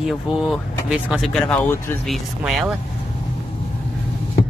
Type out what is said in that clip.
E eu vou ver se consigo gravar outros vídeos com ela.